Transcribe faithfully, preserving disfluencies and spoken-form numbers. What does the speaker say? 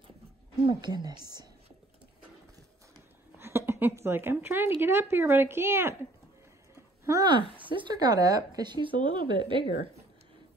Oh my goodness. He's like, I'm trying to get up here, but I can't. Huh, sister got up because she's a little bit bigger.